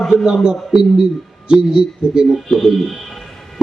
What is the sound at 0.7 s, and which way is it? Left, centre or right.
Speech, centre.